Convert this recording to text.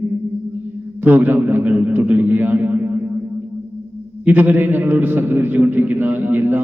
Programme ഞങ്ങൾ തുടരുകയാണ്. ഇതുവരെ ഞങ്ങളോട് സഹകരിച്ചുകൊണ്ടിരിക്കുന്ന എല്ലാ